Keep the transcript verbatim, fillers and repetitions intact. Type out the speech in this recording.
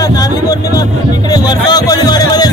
नारळी पौर्णिमा इकडे वर्सोवा कोळीवाड्यामध्ये.